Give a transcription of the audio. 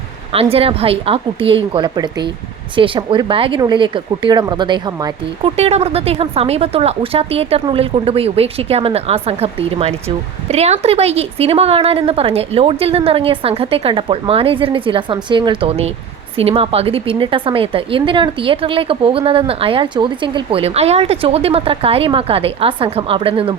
അഞ്ജനാഭായി ആ കുട്ടിയെയും കൊലപ്പെടുത്തി. ശേഷം ഒരു ബാഗിനുള്ളിലേക്ക് കുട്ടിയുടെ മൃതദേഹം മാറ്റി. കുട്ടിയുടെ മൃതദേഹം സമീപത്തുള്ള ഉഷാ തിയേറ്ററിനുള്ളിൽ കൊണ്ടുപോയി ഉപേക്ഷിക്കാമെന്ന് ആ സംഘം തീരുമാനിച്ചു. രാത്രി വൈകി സിനിമ കാണാനെന്ന് പറഞ്ഞ് ലോഡ്ജിൽ നിന്നിറങ്ങിയ സംഘത്തെ കണ്ടപ്പോൾ മാനേജറിന് ചില സംശയങ്ങൾ തോന്നി. സിനിമ പകുതി പിന്നിട്ട സമയത്ത് എന്തിനാണ് തിയേറ്ററിലേക്ക് പോകുന്നതെന്ന് അയാൾ ചോദിച്ചെങ്കിൽ പോലും അയാളുടെ ചോദ്യമത്ര കാര്യമാക്കാതെ ആ സംഘം അവിടെ നിന്നും